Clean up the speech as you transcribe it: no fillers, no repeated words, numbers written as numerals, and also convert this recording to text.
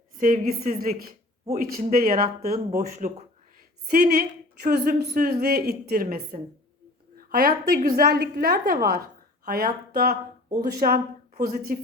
Sevgisizlik, bu içinde yarattığın boşluk seni çözümsüzlüğe ittirmesin. Hayatta güzellikler de var. Hayatta oluşan pozitif